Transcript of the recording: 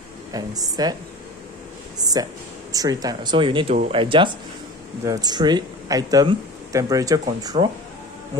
And set, set 3 times. So you need to adjust the 3 item temperature control.